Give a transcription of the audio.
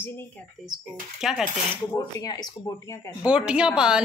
जी नहीं कहते इसको। क्या कहते हैं? इसको बोटियाँ कहते हैं। बोटियाँ पा।